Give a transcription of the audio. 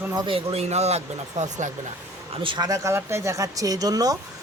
হবে, এগুলো ইনার লাগবে না, ফলস লাগবে না। আমি সাদা কালারটাই দেখাচ্ছি এই জন্য।